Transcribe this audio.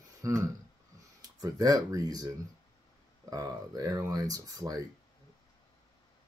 For that reason, the airline's flight